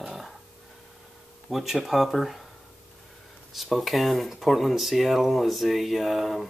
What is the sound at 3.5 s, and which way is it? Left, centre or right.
Speech, centre.